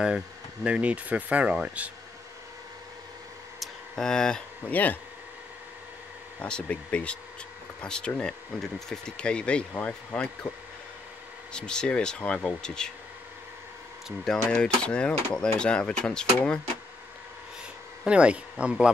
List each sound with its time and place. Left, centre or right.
0.7 s speech: centre
3.5 s a sound: centre
4.6 s speech: left
6.4 s speech: centre
11.5 s speech: centre
14.0 s speech: centre
18.0 s speech: centre